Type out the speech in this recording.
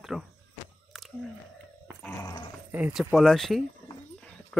এই হচ্ছে পলাশি।